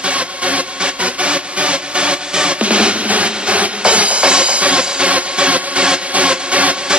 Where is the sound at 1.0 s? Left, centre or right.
Right.